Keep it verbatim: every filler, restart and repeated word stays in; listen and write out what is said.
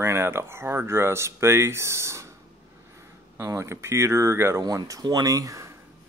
Ran out of hard drive space on my computer, got a one twenty.